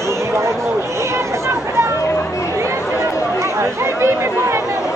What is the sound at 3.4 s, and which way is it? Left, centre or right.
Chatter, right.